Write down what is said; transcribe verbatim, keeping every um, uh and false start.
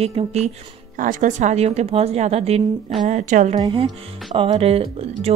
क्योंकि आजकल शादियों के बहुत ज़्यादा दिन चल रहे हैं और जो।